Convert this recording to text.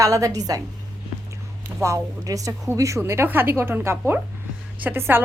আলাদা design. Wow, ড্রেসটা খুবই সুন্দর। এটাও খাদি কটন কাপড়, সাথে।